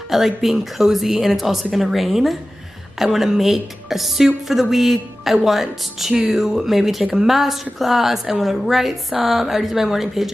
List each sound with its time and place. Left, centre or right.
0.1 s a woman's voice: centre